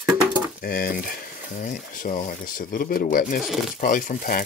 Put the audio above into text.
And alright, so like I said, a little bit of wetness, but it's probably from packing.